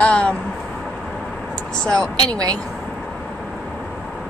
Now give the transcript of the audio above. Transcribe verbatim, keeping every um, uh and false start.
Um, so anyway.